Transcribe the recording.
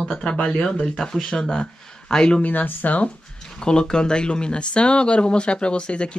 Tá trabalhando, ele tá puxando a iluminação, colocando a iluminação. Agora eu vou mostrar pra vocês aqui.